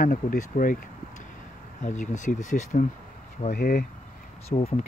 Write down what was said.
Mechanical disc brake. As you can see, the system, it's right here. It's all from